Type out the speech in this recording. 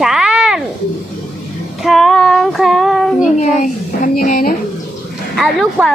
ช้าง ช้างช้าง ยังไงทำยังไงนะ เอาลูกบอล